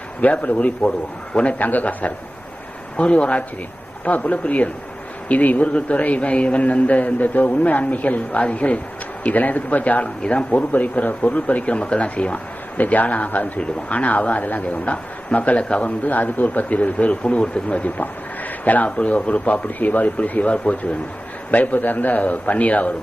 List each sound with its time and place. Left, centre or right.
0.2 s a man's voice: left